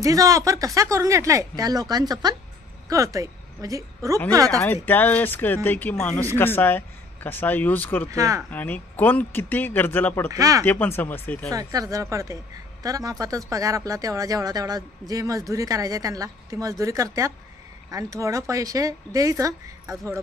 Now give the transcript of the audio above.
बुद्धीचा वापर कसा करून घेतलाय त्या लोकांचं पण कळतंय, म्हणजे रूप कळत आणि असतंय. त्यावेळेस कळतंय की माणूस कसा आहे, कसा यूज करतोय आणि कोण किती गरजेला पडतोय ते पण समजते त्यावेळेस. कर्जाला पडते. तर मापातच पगार आपला तेवढा जेवढा तेवढा जे मजदुरी करायची आहे त्यांना ती मजदुरी करतात आणि थोडं पैसे द्यायचं आणि थोडं.